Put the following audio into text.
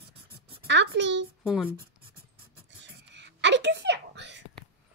आपने। फोन। अरे किसी।